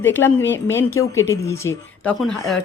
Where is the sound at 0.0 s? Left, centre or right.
Centre.